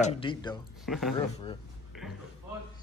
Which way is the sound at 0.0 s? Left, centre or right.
Centre.